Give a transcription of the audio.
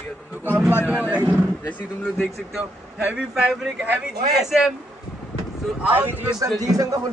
तुम लोग को मिलने वाला है। जैसे तुम लोग देख सकते हो, heavy fabric, heavy GSM। तो आओ तुम लोग GSM का।